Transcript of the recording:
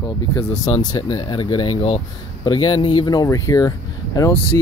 Because the sun's hitting it at a good angle. But again, even over here, I don't see